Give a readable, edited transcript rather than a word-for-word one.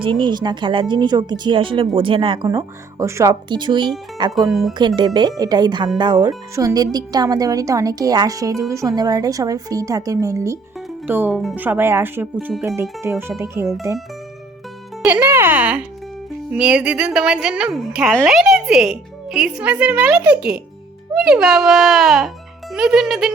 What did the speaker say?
জিনিস না খেলার জিনিস ও কিছুই আসলে বোঝে না এখনও। ও সব কিছুই এখন মুখে দেবে, এটাই ধান্দা ওর। সন্ধ্যের দিকটা আমাদের বাড়িতে অনেকেই আসে, যেহেতু সন্ধ্যেবেলাটাই সবাই ফ্রি থাকে মেনলি, তো সবাই আসে পুচুকে দেখতে, ওর সাথে খেলতে। না, মেজ দিদুন তোমার জন্য খেলনা এনেছে ক্রিসমাসের মেলা থেকে। ওরে বাবা, নতুন নতুন।